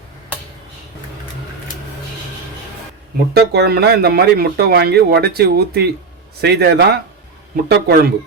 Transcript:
முட்டை குழம்புனா இந்த மாதிரி முட்டை வாங்கி உடச்சி ஊற்றி செய்தே தான் முட்டை குழம்பு.